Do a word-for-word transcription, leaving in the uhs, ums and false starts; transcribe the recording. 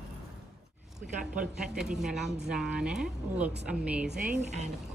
We got polpette di melanzane, looks amazing, and of